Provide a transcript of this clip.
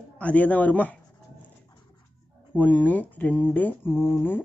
அதே தான் வருமா? 1 2 3.